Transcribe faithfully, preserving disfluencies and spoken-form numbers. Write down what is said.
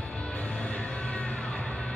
(no speech)